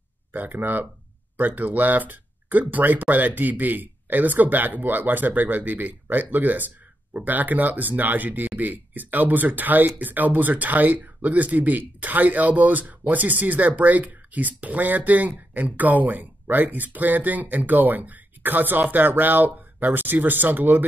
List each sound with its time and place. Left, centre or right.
0.3 s speech: right